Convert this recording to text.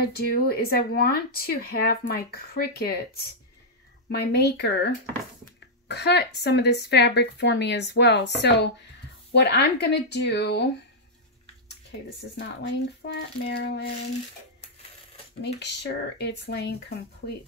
Do is I want to have my Cricut, my maker, cut some of this fabric for me as well. So what I'm gonna do, okay, this is not laying flat, Marilyn. Make sure it's laying completely.